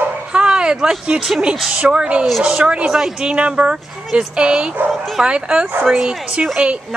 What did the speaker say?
Hi, I'd like you to meet Shorty. Shorty's ID number is A50328.